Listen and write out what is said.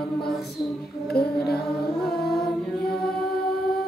Masuk ke dalamnya.